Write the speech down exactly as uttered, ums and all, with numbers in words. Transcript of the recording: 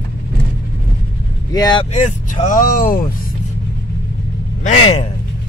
Yep, it's toast. Man.